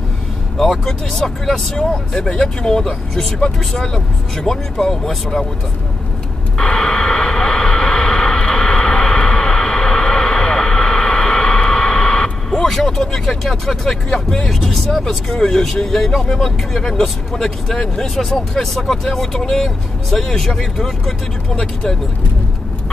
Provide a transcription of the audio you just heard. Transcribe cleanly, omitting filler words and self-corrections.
Alors côté circulation, eh ben, il y a du monde. Je suis pas tout seul. Je m'ennuie pas au moins sur la route. Oh, j'ai entendu quelqu'un très très QRP, je dis ça parce qu'il y a énormément de QRM dans ce pont d'Aquitaine. Les 73 51 retournés, ça y est, j'arrive de l'autre côté du pont d'Aquitaine.